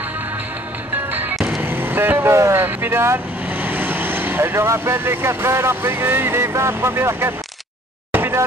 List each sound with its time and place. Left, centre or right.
1.6 s vehicle: right
2.5 s vehicle: right
3.6 s speech: right
8.1 s a sound: right